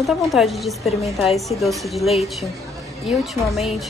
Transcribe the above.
Muita vontade de experimentar esse doce de leite e ultimamente